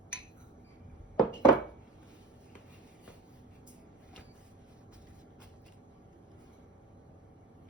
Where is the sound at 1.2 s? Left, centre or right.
Centre.